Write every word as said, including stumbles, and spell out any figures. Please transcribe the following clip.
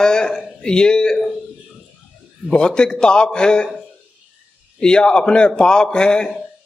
है, ये भौतिक ताप है या अपने पाप हैं।